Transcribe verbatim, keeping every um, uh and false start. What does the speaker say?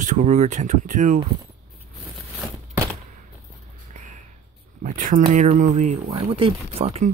To a Ruger ten twenty-two. My Terminator movie. Why would they fucking